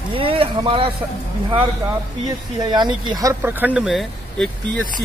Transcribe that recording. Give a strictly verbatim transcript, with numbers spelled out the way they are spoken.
ये हमारा बिहार का P H C है, यानी कि हर प्रखंड में एक P H C.